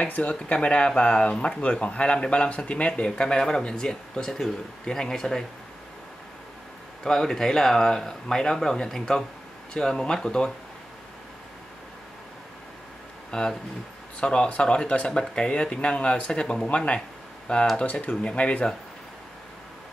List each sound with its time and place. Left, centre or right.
0.1 s speech: left
7.1 s speech: centre
13.3 s speech: centre